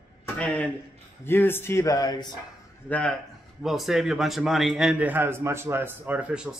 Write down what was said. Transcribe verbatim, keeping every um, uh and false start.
And use tea bags that will save you a bunch of money, and it has much less artificial.